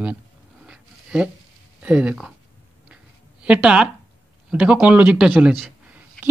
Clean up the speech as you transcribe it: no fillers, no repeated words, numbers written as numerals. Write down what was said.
এই দেখো, এটার দেখো কোন লজিকটা চলেছে। কি।